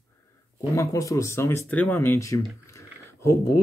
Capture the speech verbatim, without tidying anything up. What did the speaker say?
Com uma construção extremamente robusta.